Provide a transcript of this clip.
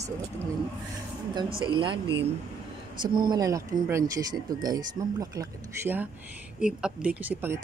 So, tingnan hanggang sa ilalim. Sa mga malalaking branches nito guys, mamulaklak ito siya. I-update kasi pakita.